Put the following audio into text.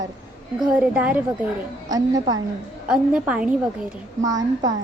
घरदार वगैरे. अन्नपाणी. अन्न पाणी वगैरे. मानपान.